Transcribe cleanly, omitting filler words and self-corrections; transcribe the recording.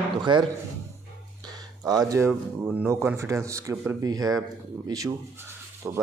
तो खैर, आज नो कॉन्फिडेंस के ऊपर भी है इशू। तो।